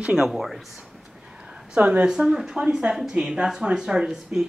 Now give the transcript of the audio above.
Teaching Awards. So in the summer of 2017, that's when I started to speak.